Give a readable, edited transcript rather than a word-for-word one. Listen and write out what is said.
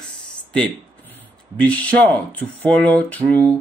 Step. Be sure to follow through.